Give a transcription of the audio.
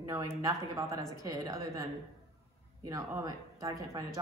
Knowing nothing about that as a kid other than, you know, oh, my dad can't find a job.